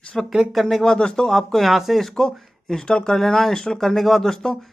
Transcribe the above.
इस पर क्लिक करने के बाद दोस्तों आपको यहाँ से इसको इंस्टॉल कर लेना है। इंस्टॉल करने के बाद दोस्तों